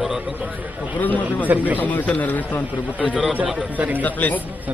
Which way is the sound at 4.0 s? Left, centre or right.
Left.